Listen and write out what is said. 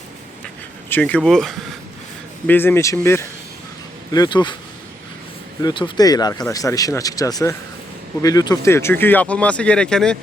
Çünkü bu bizim için bir lütuf değil arkadaşlar, işin açıkçası. Bu bir lütuf değil. Çünkü yapılması gerekeni.